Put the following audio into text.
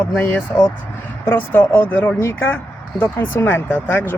Jest prosto od rolnika do konsumenta, tak?